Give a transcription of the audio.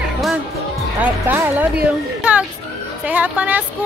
Come on. All right, bye. I love you. Hugs. Say have fun at school.